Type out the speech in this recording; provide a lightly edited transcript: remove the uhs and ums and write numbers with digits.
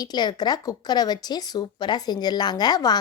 வீட்டில் இருக்கிற குக்கரை வச்சு சூப்பராக செஞ்சிடலாங்க. வாங்க.